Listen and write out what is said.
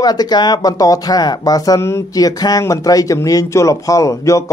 អធិការបន្តថា បើសិនជាខាងមន្ត្រីជំនាញជលផលយក